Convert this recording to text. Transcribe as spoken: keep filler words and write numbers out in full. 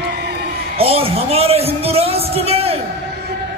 और हमारे हिंदू राष्ट्र में।